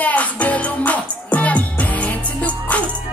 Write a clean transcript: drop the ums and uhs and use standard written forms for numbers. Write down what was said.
Ass a little more. I got band to the coop.